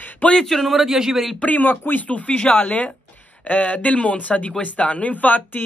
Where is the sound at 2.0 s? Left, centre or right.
Left.